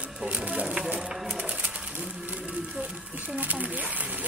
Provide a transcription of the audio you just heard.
一緒な感じ。